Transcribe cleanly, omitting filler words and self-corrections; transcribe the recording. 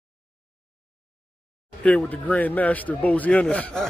Here with the Grandmaster, Bozy Ennis.